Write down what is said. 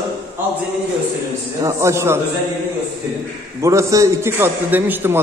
Alt zemini gösterelim size. Ha, aşağı. Özel yerini gösterelim. Burası iki katlı demiştim.